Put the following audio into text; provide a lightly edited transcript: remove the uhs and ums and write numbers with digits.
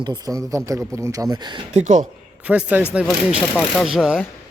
Tą stronę, do tamtego podłączamy. Tylko kwestia jest najważniejsza taka, że...